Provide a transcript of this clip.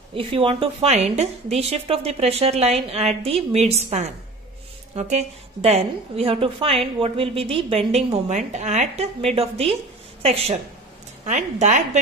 If you want to find the shift of the pressure line at the midspan, okay, then we have to find what will be the bending moment at mid of the section, and that